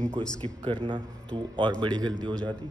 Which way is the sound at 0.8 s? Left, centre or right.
Centre.